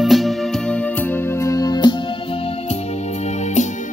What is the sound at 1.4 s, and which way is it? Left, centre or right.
Music, left.